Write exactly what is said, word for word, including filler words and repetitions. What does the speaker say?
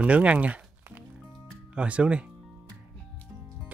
Nướng ăn nha. Rồi xuống đi.